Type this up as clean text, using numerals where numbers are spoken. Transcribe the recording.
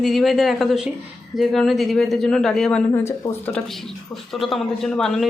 দিদিভাইদের একাদশী, যে কারণে দিদিভাইদের জন্য ডালিয়া বানানো হয়েছে। পোস্তটা তো আমাদের জন্য বানানো।